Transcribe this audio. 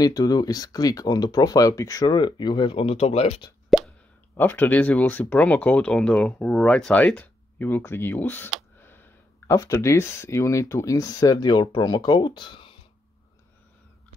Need to do is click on the profile picture you have on the top left. After this, you will see promo code on the right side. You will click use. After this, you need to insert your promo code.